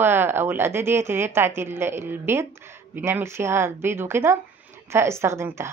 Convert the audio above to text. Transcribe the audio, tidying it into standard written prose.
أو الأداة ديت اللي هي بتاعت البيض، بنعمل فيها البيض وكده، فاستخدمتها.